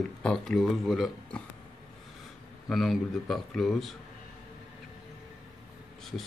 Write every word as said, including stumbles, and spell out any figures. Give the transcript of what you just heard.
Parclose, voilà un angle de parclose.